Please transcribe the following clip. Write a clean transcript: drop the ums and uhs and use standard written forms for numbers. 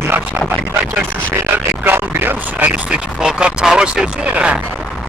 Dün akşam ben giderken şu şeyler ekran, biliyor musun? En üstteki Polkadot Towers yazıyor ya.